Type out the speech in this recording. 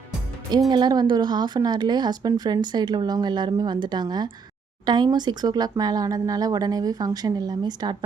இவங்க எல்லோரும் வந்து ஒரு ஹாஃப் அன் ஹவர்லேயே ஹஸ்பண்ட் ஃப்ரெண்ட்ஸ் சைடில் உள்ளவங்க எல்லாருமே வந்துட்டாங்க. டைமும் 6 o'clock மேலே ஆனதுனால உடனேவே ஃபங்க்ஷன் எல்லாமே ஸ்டார்ட்.